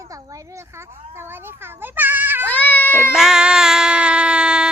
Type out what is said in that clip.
ต่อไว้ด้วยนะคะ สวัสดีค่ะ บ๊ายบาย บ๊ายบาย